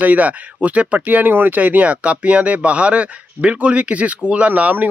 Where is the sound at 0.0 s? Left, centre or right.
Right.